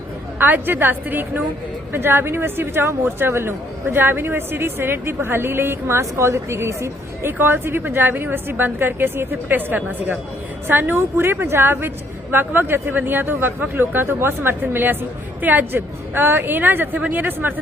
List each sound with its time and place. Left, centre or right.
0.3 s a woman's voice: right